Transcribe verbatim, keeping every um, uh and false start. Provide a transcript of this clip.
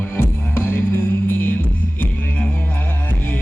มาได้พึ่งพิงอิงอา